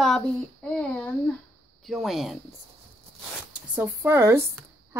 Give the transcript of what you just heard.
Lobby and Joann's. So first,